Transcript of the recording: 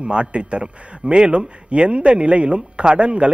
மாற்றித்தரும். மேலும் எந்த நிலையிலும் கடன்களை